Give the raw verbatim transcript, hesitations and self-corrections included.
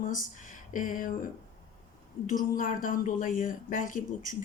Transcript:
e, durumlardan dolayı, belki bu çünkü.